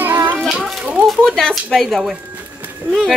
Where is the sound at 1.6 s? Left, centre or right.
Centre.